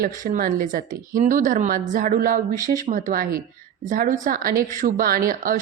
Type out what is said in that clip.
लक्षण मानले जाते. हिंदू धर्मात झाडूला विशेष महत्त्व आहे. झाडूचा अनेक शुभ आणि.